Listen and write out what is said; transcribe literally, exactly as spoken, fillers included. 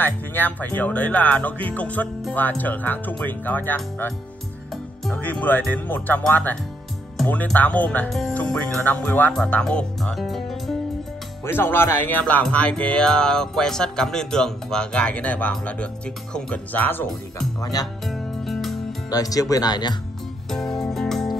Này thì anh em phải hiểu đấy là nó ghi công suất và trở kháng trung bình các bác nhá. Đây, nó ghi mười đến một trăm oát này, bốn đến tám ôm này, trung bình là năm mươi oát và tám ôm. Đấy. Với dòng loa này anh em làm hai cái que sắt cắm lên tường và gài cái này vào là được, chứ không cần giá rổ gì cả các bác nhá. Đây, chiếc bên này nhá.